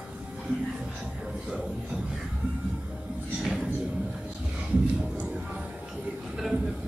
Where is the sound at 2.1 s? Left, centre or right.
Centre.